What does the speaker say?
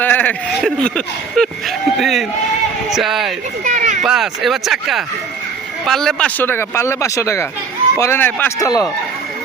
1, 2, 3, 4, 5। এবার চাক্কা। পারলে 500 টাকা, পারলে 500 টাকা। পরে নাই, পাঁচটা ল।